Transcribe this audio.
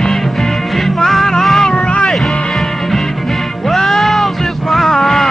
She's mine, all right. Well, she's mine.